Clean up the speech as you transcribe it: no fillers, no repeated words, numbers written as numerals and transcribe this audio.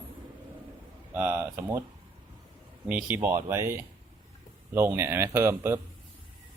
สมมุติ มีคีย์บอร์ดไว้ ลงเนี่ยเห็นไหมเพิ่มปุ๊บ